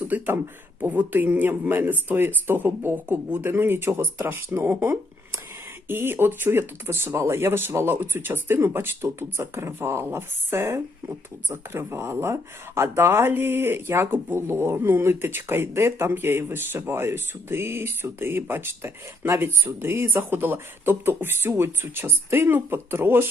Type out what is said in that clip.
Сюди там павутиння в мене з того боку буде, ну нічого страшного. І от що я тут вишивала? Я вишивала оцю частину, бачите, отут закривала все, отут закривала. А далі, як було, ну, ниточка йде, там я і вишиваю сюди, сюди, бачите, навіть сюди заходила. Тобто у всю оцю частину потрошку.